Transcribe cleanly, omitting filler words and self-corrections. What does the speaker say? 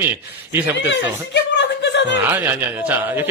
이게 잘못됐어. 시계 보라는 거잖아요. 아니. 자, 이렇게.